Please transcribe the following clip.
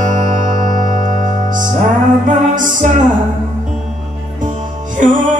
Side by side, you're